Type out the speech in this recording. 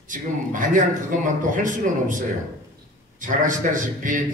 지금 마냥 그것만 또 할 수는 없어요. 잘 아시다시피.